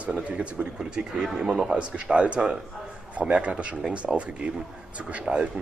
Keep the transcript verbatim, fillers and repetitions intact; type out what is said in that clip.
Wir natürlich jetzt über die Politik reden, immer noch als Gestalter. Frau Merkel hat das schon längst aufgegeben, zu gestalten.